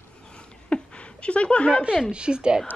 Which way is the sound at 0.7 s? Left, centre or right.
Left.